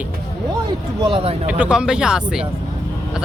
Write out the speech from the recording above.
ও একটু বলা যায় না, একটু কম বেশি আছে। আচ্ছা।